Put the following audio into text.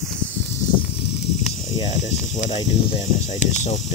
So yeah, this is what I do then, is I just soak